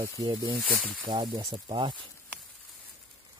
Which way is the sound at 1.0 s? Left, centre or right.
Right.